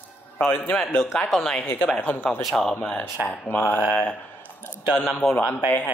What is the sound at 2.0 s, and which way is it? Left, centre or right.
Speech, left.